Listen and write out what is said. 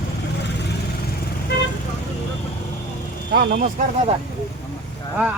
हा, नमस्कार दादा. हा.